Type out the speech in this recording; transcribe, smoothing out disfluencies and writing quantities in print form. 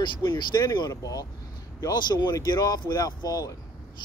When you're standing on a ball, you also want to get off without falling.